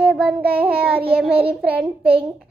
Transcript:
ये बन गए हैं और ये मेरी फ्रेंड पिंक।